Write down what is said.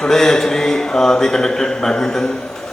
Today actually they conducted badminton.